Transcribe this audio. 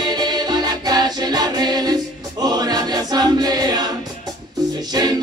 Vereda, la calle, las redes, hora de asamblea. Leyendo.